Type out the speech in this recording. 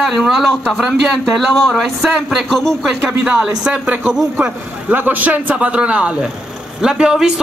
In una lotta fra ambiente e lavoro è sempre e comunque il capitale, è sempre e comunque la coscienza padronale. L'abbiamo visto.